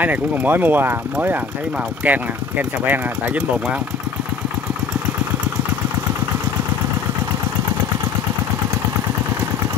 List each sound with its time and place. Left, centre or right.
0.0 s speech: right
2.0 s speech: centre